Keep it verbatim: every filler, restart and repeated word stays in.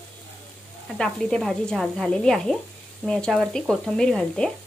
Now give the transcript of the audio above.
आता आपली इथे भाजी झा झालेली आहे. मी याच्यावरती कोथिंबीर घालते.